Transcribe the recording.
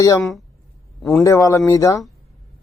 ఉండే వాళ్ళ మీద.